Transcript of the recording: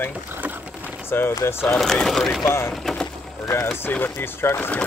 So this ought to be pretty fun. We're gonna see what these trucks can